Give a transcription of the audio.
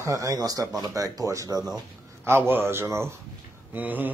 I ain't gonna step on the back porch though, no. I was, you know. Mm-hmm.